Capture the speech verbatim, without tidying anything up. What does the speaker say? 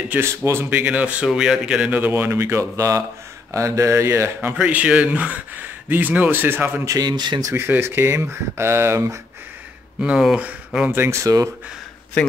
It just wasn't big enough, so we had to get another one, and we got that. And uh, yeah, I'm pretty sure these notices haven't changed since we first came. Um, no, I don't think so. I think